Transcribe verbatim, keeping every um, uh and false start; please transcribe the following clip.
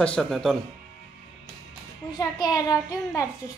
Asjad need on? Kui sa keerad ümber, siis.